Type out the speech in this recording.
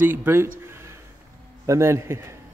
Deep boot, and then